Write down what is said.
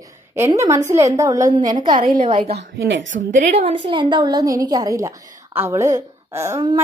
എന്റെ മനസ്സിൽ എന്താ ഉള്ളതെന്ന് നിനക്കറിയില്ലേ വൈഗ? പിന്നെ സുന്ദരിയുടെ മനസ്സിൽ എന്താ ഉള്ളതെന്ന് എനിക്കറിയില്ല. അവള്.